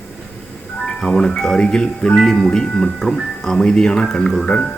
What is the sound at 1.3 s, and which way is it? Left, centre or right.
Speech, centre.